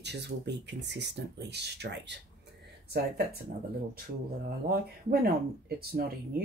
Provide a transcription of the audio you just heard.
Stitches will be consistently straight. So that's another little tool that I like. When it's not in